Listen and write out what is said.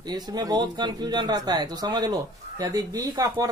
इसमें बहुत कंफ्यूजन रहता है, तो समझ लो यदि b का पावर।